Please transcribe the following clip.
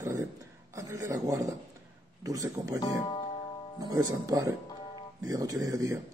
De Ángel de la Guarda, dulce compañía, no me desampare, ni de noche ni de día.